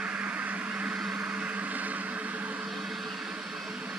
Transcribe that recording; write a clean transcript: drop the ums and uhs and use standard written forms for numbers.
(no speech)